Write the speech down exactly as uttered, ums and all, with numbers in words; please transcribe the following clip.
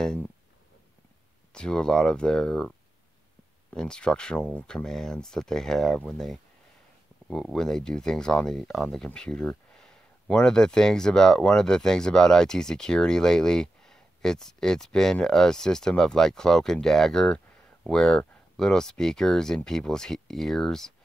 To a lot of their instructional commands that they have when they when they do things on the on the computer. One of the things about one of the things about I T security lately, it's it's been a system of like cloak and dagger, where little speakers in people's he- ears.